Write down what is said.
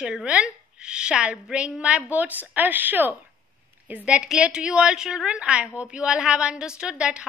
Children shall bring my boats ashore. Is that clear to you all, children? I hope you all have understood that.